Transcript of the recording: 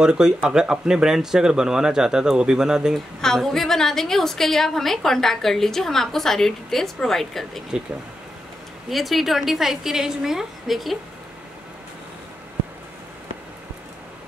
और कोई अगर अपने ब्रांड से अगर बनवाना चाहता है तो वो भी बना देंगे? हाँ, वो भी बना देंगे। उसके लिए आप हमें कांटेक्ट कर लीजिए, हम आपको सारी डिटेल्स प्रोवाइड कर देंगे। ठीक है। ये 325 की रेंज में है, देखिए।